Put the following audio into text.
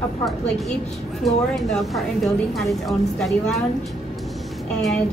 Each floor in the apartment building had its own study lounge, and